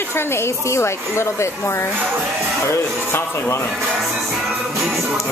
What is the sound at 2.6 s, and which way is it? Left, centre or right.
Speech, left.